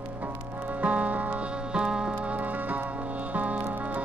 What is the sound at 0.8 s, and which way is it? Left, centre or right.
Music, right.